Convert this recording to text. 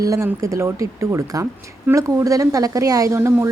നമുക്ക് ഇതിലോട്ട് ഇട്ട് കൊടുക്കാം. നമ്മൾ കൂടുതലും തലക്കറി ആയതുകൊണ്ട്.